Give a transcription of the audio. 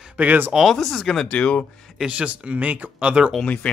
Because all this is going to do is just make other OnlyFans